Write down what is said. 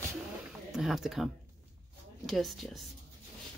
I have to come. Just.